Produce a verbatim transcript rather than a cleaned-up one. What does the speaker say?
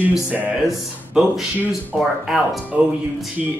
Says, boat shoes are out, O U T.